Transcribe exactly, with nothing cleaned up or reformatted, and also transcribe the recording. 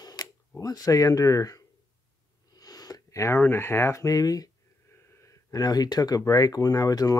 Let's say under an hour and a half maybe. I know he took a break when I was in